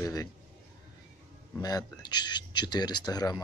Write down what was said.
Гривень. Мед 400 грам.